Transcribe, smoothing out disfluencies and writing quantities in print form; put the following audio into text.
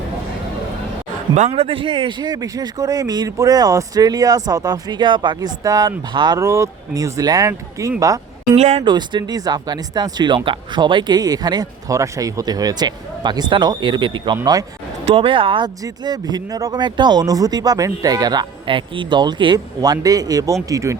বাংলাদেশে এসে বিশেষ করে মিরপুরে Australia, South Africa, Pakistan, Bharat, New Zealand কিংবা England, West Indies, Afghanistan, Sri Lanka সবাইকেই এখানে ধরাশায়ী হতে হয়েছে। পাকিস্তানও এর ব্যতিক্রম নয়। তবে আজ জিতলে ভিন্ন রকম একটা অনুভূতি পাবেন টাইগাররা। একই দলকে ওয়ানডে এবং টি-20।